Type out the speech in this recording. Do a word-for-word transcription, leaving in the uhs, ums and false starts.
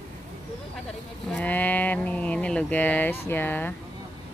Eh, nih, ini loh guys ya.